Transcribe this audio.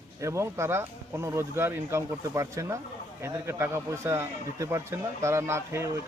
এবং তারা কোনো রোজগার ইনকাম করতে পারছে না, এদেরকে টাকা পয়সা দিতে পারছেন না, তারা না খেয়ে ওই।